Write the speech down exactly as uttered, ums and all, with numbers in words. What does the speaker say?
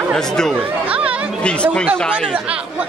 Let's do it. All right. And, Peace, Queen and what are the, Shy uh, what,